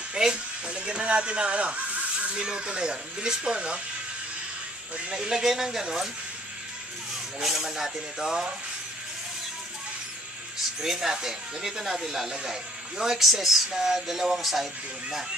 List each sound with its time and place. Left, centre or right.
0.1 s speech: right
2.3 s speech: centre
5.1 s speech: centre
7.4 s speech: centre
10.8 s speech: centre
13.2 s speech: centre